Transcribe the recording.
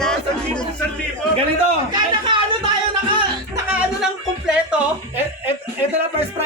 1,000, 1,000. Ganito. Kaya naka ano tayo, naka ano ng kumpleto. Ito na first prize.